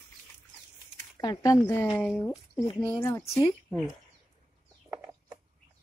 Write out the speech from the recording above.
கரெக்டாக அந்த இதுக்கு நேராக வச்சு.